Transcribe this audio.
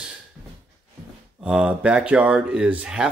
Backyard is half.